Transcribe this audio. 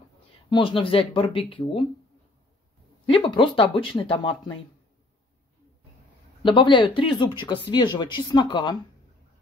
Можно взять барбекю, либо просто обычный томатный. Добавляю 3 зубчика свежего чеснока.